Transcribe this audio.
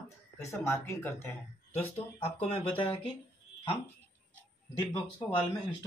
कैसे मार्किंग करते हैं। दोस्तों आपको मैं बताया कि हम डीप बॉक्स को वॉल में इंस्टॉल।